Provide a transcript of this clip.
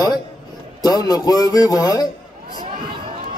তই নকৰিবি ভয়।